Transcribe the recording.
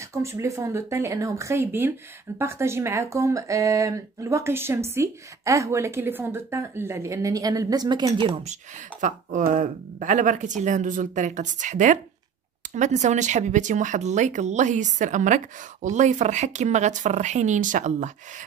ننصحكمش ب les fonds de teint لأنهم خايبين. ن partager معكم الواقي الشمسي ولكن les fonds de teint لا، لأنني أنا البنات ما كنديرهمش. ف على بركة الله ندوزو لطريقه التحضير. ما تنساوناش حبيباتي واحد ال like، الله ييسر أمرك والله يفرحك كما غتفرحيني ان شاء الله.